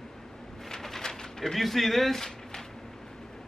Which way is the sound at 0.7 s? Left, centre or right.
Centre.